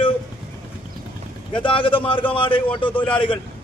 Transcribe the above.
ഗതാഗത മാർഗമാണ് ഓട്ടോ തൊഴിലാളികൾ.